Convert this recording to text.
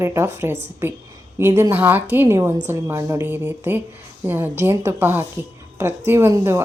Of recipe. ಇದನ್ನು ಹಾಕಿ ನೀವು ಒಂದ್ಸಲ ಮಾಡಿ ನೋಡಿ. ಈ ರೀತಿ ಜೇನುತುಪ್ಪ ಹಾಕಿ ಪ್ರತಿಯೊಂದು.